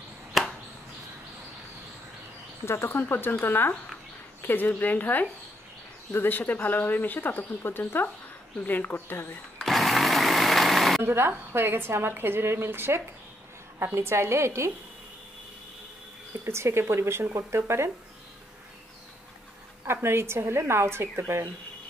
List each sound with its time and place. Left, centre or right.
0.3 s chop: centre
2.6 s speech: left
9.6 s sewing machine: centre
11.0 s a woman's voice: right
16.4 s speech: right
19.8 s speech: right